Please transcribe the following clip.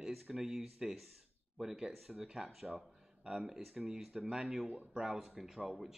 It's going to use this when it gets to the captcha. It's going to use the manual browser control, which